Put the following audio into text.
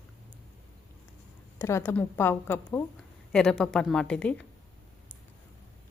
తర్వాత 3/4 కప్పు ఎర్రపప్పు అన్నమాట ఇది.